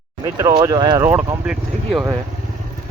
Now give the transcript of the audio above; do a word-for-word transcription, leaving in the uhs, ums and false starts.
મિત્રો, જો અહીંયા રોડ કમ્પ્લીટ થઈ ગયો છે.